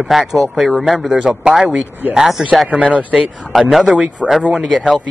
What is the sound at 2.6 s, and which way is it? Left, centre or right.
Speech, right.